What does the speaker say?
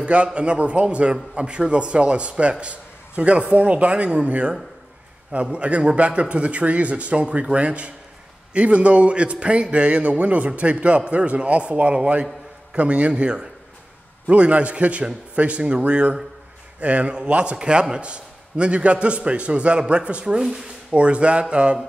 Got a number of homes that I'm sure they'll sell as specs. So we've got a formal dining room here. Again, we're backed up to the trees at Stonecreek Ranch. Even though it's paint day and the windows are taped up, there's an awful lot of light coming in here. Really nice kitchen facing the rear and lots of cabinets. And then you've got this space. So is that a breakfast room or is that